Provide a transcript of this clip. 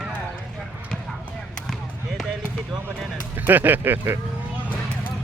เตะลิสิดวงคนนี้น่ะ